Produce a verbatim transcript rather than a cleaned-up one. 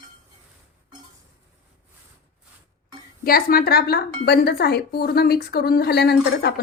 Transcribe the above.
Gas मात्र आपला बंदच आहे. पूर्ण मिक्स करून झाल्यानंतरच आपण.